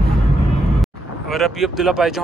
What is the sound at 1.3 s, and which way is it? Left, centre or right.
Speech, centre.